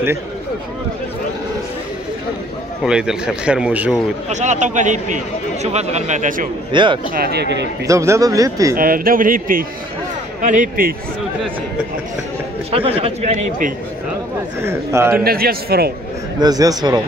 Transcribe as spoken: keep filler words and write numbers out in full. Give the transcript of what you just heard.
ليه والله يدير الخير، الخير موجود. اش عطاوك الهيبي؟ شوف هاد الغنم هذا، شوف. ياك؟ آه ديالك الهيبي. بداو دابا بالهيبي. آه بداو بالهيبي. ها الهيبي. شحال باش غتبيع الهيبي؟ هادو الناس ديال صفرو. الناس ديال صفرو.